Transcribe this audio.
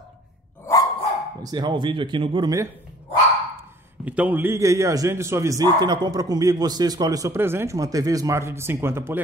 Vou encerrar o vídeo aqui no Gourmet. Então ligue aí, agende sua visita e na compra comigo você escolhe o seu presente, uma TV Smart de 50 polegadas.